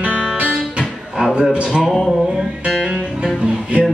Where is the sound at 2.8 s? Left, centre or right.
Right.